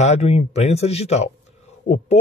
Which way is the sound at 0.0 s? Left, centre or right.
Left.